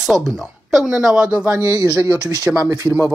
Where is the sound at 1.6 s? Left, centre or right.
Right.